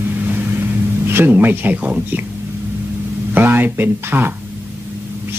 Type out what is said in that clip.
ซึ่งไม่ใช่ของจริง กลายเป็นภาพ